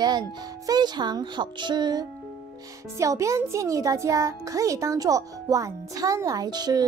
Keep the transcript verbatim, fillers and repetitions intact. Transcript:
非常好吃。小编建议大家可以当做晚餐来吃。